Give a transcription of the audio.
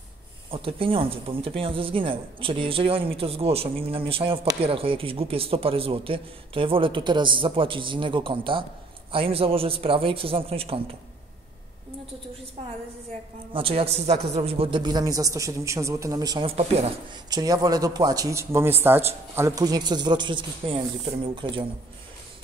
O te pieniądze, bo mi te pieniądze zginęły. Czyli jeżeli oni mi to zgłoszą i mi namieszają w papierach o jakieś głupie 100 parę złotych, to ja wolę to teraz zapłacić z innego konta, a im założę sprawę i chcę zamknąć konto. No to już jest pana decyzja, jak pan woli. Znaczy jak chcę tak zrobić, bo debile mi za 170 zł namieszają w papierach. Czyli ja wolę dopłacić, bo mnie stać, ale później chcę zwrot wszystkich pieniędzy, które mi ukradziono.